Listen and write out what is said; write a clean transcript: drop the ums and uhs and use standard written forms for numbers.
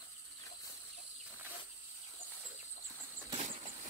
(no speech)